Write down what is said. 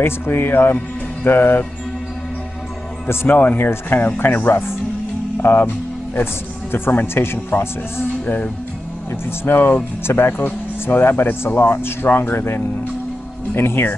Basically, the smell in here is kind of rough. It's the fermentation process. If you smell tobacco, smell that, but it's a lot stronger than in here.